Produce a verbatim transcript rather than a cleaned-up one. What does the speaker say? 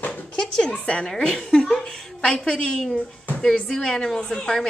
Kitchen Center by putting their zoo animals and farm